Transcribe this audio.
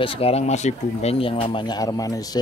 Sekarang masih booming yang namanya Armanese.